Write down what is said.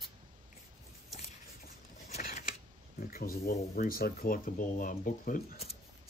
It comes with a little Ringside Collectible booklet.